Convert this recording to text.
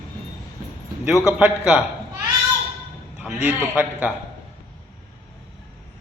देऊ का फटका? थांब, देतो फटका.